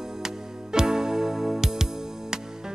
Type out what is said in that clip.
(no speech)